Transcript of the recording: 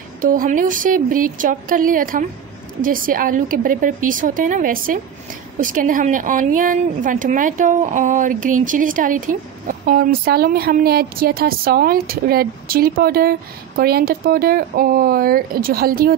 तो हमने उसे बारीक चॉप कर लिया था, जैसे आलू के बड़े बड़े पीस होते हैं ना वैसे। उसके अंदर हमने onion, 1 tomato और ग्रीन चिलीज डाली थी। और मसालों में हमने ऐड किया था salt, red chilli powder, coriander powder और जो हल्दी।